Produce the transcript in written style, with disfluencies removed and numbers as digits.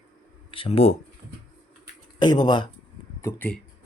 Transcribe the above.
शंभू, अय बाबा, तुकते.